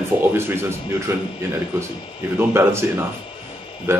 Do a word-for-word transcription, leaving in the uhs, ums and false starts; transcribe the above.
For obvious reasons, nutrient inadequacy. If you don't balance it enough, then